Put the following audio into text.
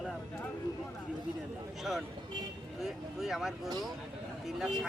শোন, তুই আমার গরু 3 লাখ।